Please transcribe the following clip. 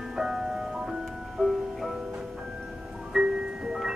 (no speech)